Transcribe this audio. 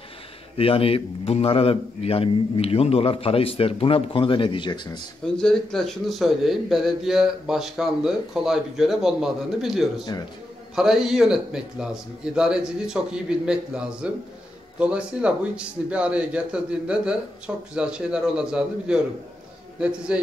Yani bunlara da yani milyon dolar para ister. Buna bu konuda ne diyeceksiniz? Öncelikle şunu söyleyeyim. Belediye başkanlığı kolay bir görev olmadığını biliyoruz. Evet. Parayı iyi yönetmek lazım. İdareciliği çok iyi bilmek lazım. Dolayısıyla bu ikisini bir araya getirdiğinde de çok güzel şeyler olacağını biliyorum. Netice.